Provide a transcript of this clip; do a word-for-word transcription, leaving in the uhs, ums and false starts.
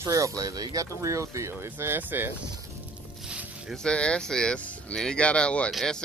Trailblazer. He got the real deal. It's an S S. It's an S S. And then he got a what? S.